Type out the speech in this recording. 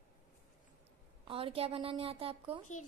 और क्या बनाने आता है आपको? खीर।